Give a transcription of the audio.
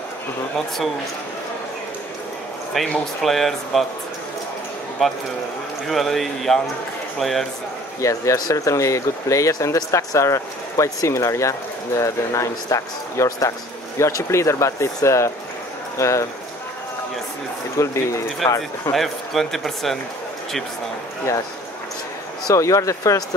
Not so famous players, but usually young players. Yes, they are certainly good players, and the stacks are quite similar, yeah? The 9 stacks, your stacks. You are chip leader, but it's Yes, it will be hard. I have 20% chips now. Yes. So you are the first.